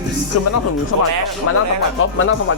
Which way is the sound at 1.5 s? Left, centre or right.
Left.